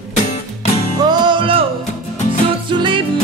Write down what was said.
Oh Lord, so zu leben.